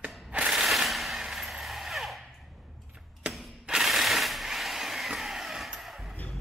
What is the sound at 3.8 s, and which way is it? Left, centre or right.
Vehicle, centre.